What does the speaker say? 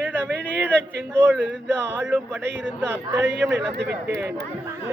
நவநீத செங்கோல் இருந்து ஆளும் படை இருந்து அத்தனையும் இழந்து விட்டேன்.